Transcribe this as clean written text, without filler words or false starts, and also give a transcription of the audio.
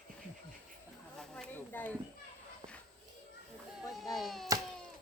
Day.